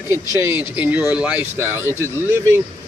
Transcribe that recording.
Change in your lifestyle and just living.